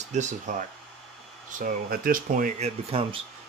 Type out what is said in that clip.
This is hot. So at this point it becomes